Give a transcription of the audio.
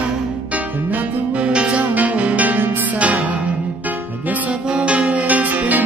They're not the words I hold inside. I guess I've always been.